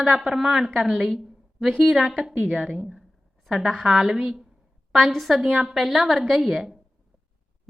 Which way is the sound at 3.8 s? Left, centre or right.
Centre.